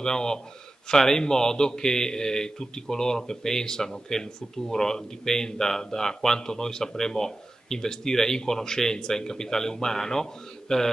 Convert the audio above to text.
Dobbiamo fare in modo che tutti coloro che pensano che il futuro dipenda da quanto noi sapremo investire in conoscenza, in capitale umano,